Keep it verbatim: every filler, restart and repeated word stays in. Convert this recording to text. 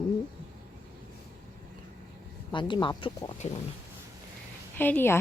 음. 만지면 아플 것 같아, 너는. 해리야.